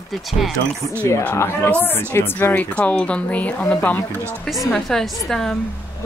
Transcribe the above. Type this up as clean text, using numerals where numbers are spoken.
The chair. Don't put too much in that glass in case you don't It's very drink it. cold on the bum. You can just This is my first.